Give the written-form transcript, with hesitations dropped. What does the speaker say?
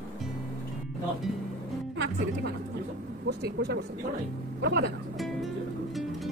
মাখছি, ঠিক হয় না, বসছি, পরিষ্কার করছি, ওরা খোলা যায় না।